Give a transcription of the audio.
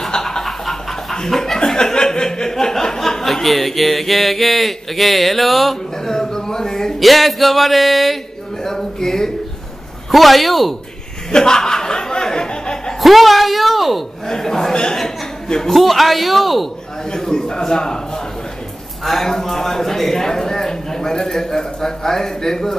Okay, hello. Hello, good morning. Yes, good morning. You make a booking? Who are you? Who are you? Who are you? I'm Muhammad Siddiq. My name is I Dever.